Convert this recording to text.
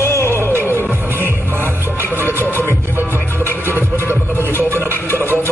Yeah, man. Talk to a nigga, talk to me. You look like you look like you look like you're talking up, you gotta walk.